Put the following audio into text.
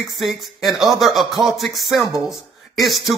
666 and other occultic symbols is to